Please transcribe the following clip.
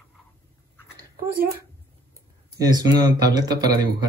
¿Cómo se llama? Es una tableta para dibujar.